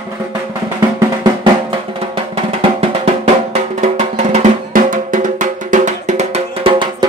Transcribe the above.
(no speech)